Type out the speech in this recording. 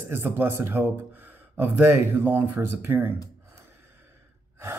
Is the blessed hope of they who long for his appearing.